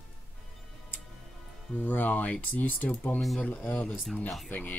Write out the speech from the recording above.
Right, are you still bombing the... Oh, there's nothing here.